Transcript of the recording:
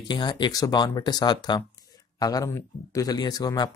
देखिए यहाँ 152/7 था। अगर हम तो चलिए इसको मैं।